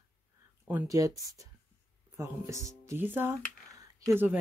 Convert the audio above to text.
Und jetzt, warum ist dieser hier so?